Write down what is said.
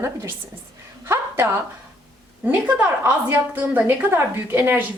Kullanabilirsiniz. Hatta ne kadar az yaktığımda ne kadar büyük enerji